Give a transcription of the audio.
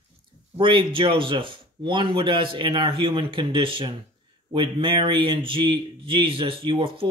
Brave Joseph, one with us in our human condition, with Mary and Jesus, you were